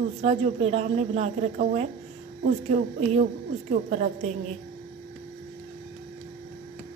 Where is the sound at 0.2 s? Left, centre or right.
Right.